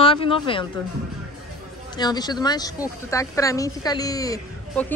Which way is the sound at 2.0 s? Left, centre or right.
Centre.